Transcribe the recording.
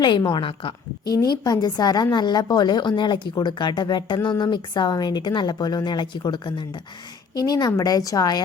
Flame ഓണാക്കാം. ഇനി പഞ്ചസാര നല്ല പോലെ ഒന്ന് ഇളക്കി കൊടുക്കുക കേട്ടോ. പെട്ടെന്നൊന്ന് മിക്സ് ആവാൻ വേണ്ടിയിട്ട് നല്ല പോലെ ഒന്ന് ഇളക്കി കൊടുക്കുന്നുണ്ട്. ഇനി നമ്മുടെ ചായ